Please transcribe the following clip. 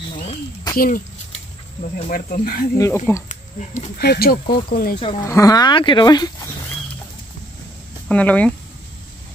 No. ¿Quién? No se ha muerto nadie. Loco. Se chocó con el carro. Ah, quiero ver. Ponelo bien.